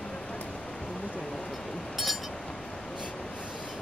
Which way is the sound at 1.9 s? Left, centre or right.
Centre.